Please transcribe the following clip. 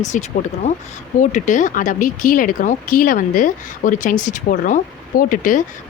Stitch போட்டுக்கிறோம். போட்டுட்டு அதை அப்படியே கீழே எடுக்கிறோம். கீழே வந்து ஒரு செயின் ஸ்டிச் போடுறோம். போட்டுட்டு.